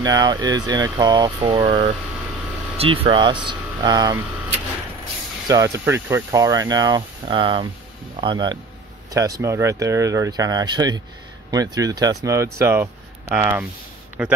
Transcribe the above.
Now is in a call for defrost. So it's a pretty quick call right now on that test mode right there. It already kind of actually went through the test mode. So with